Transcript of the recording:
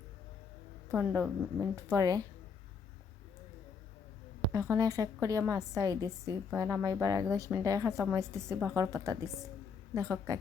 15 minute পরে। এখন এক এক করিয়া মাছ ছাড়ি দিছি, নামাইবার আগে 10 মিনিট আগে কাঁচামরিচ দিছি, বাখর পাতা দিছি। দেখো।